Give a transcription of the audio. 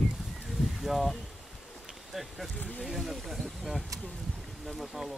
Ja ehkä syy siihen, että nämä talot.